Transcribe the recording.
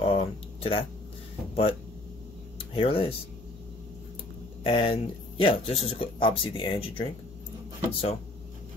To that. But here it is. And yeah, this is obviously the energy drink. So.